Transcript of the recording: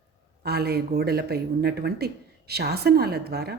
ఆలయ గోడలపై ఉన్నటువంటి శాసనాల ద్వారా.